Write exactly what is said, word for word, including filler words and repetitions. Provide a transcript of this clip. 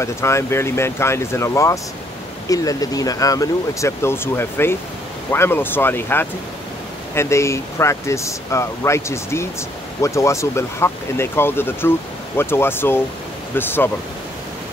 By the time verily mankind is in a loss, إِلَّا الَّذِينَ آمَنُوا, except those who have faith, وَعَمِلُوا الصَّالِحَاتِ, and they practice uh, righteous deeds, وَتَوَاصَوْا بِالْحَقِّ, and they call to the truth, وَتَوَاصَوْا بِالصَّبْرِ.